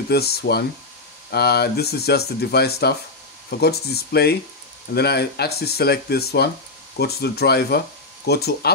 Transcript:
This one, this is just the device stuff. If I go to display, and then I actually select this one, go to the driver, go to.